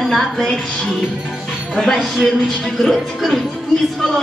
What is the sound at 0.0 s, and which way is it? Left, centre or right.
Music, centre.